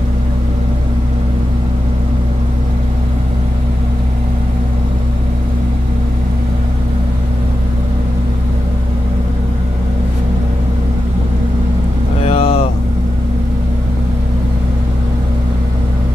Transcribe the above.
哎呀。